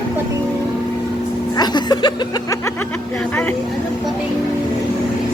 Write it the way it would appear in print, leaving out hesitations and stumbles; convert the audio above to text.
Pating. Ano pating?